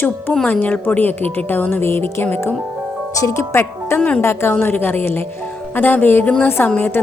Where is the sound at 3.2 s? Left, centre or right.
Left.